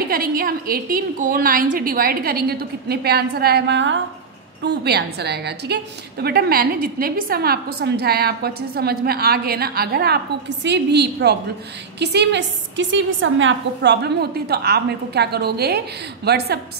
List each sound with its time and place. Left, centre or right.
0.1 s a woman's voice: right